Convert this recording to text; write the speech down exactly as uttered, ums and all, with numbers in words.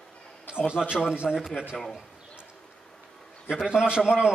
a označovaní za nepriateľov. Je preto našou morálnou